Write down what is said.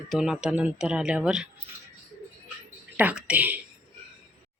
दोन आता नंतर आल्यावर टाकते.